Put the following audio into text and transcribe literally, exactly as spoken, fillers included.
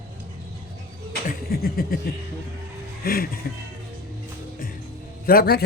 Sarap na.